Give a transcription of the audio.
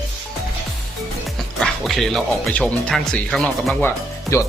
อ่ะโอเค เราออกไปชมช่างสีข้างนอกกันบ้างว่าหยด